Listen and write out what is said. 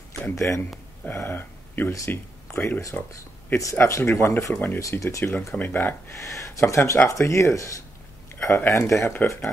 And then you will see great results. It's absolutely wonderful when you see the children coming back, sometimes after years, and they have perfect.